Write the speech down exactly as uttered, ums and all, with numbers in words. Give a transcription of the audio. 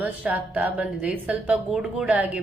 Almost ಆಗ್ತಾ ಬಂದಿದೆ. ಇದು ಸ್ವಲ್ಪ ಗೂಡು ಗೂಡಾಗಿ.